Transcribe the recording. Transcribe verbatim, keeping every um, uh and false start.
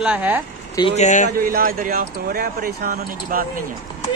है, ठीक तो है, इसका जो इलाज दरियाफ्त हो रहा है, परेशान होने की बात नहीं है।